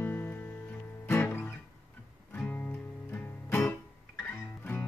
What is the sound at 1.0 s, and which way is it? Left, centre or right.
Guitar, left.